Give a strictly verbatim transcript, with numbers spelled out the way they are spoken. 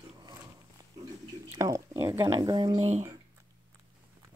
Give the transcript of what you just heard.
Oh, you're gonna groom me.